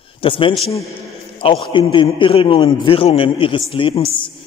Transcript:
Dass Menschen auch in den Irrungen und Wirrungen ihres Lebens